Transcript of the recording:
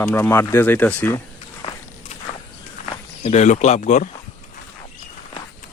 আমরা মাঠ দিয়ে যাইতাছি। এটা হলো ক্লাব ঘর।